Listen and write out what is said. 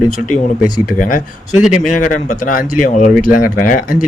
அப்படின்னு சொல்லிட்டு இவங்களும் பேசிக்கிட்டு இருக்காங்க. ஸோ இந்த டைம் எங்கே கட்டுறான்னு பார்த்தோன்னா அஞ்சலி அவங்களோட வீட்டில் தான் கட்டுறாங்க. அஞ்சலி.